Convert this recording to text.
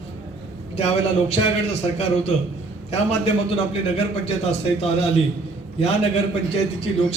त्यावेळेला लोकशाही आघाडीचं सरकार होतं, त्या माध्यमातून आपली नगरपंचायत अस्तित्वात आली. या नगरपंचायतीची लोक.